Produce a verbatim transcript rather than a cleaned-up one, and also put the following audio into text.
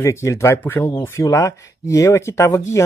Aqui, ele vai puxando o fio lá e eu é que tava guiando.